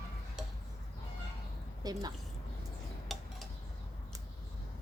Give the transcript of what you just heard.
เต็มเนาะ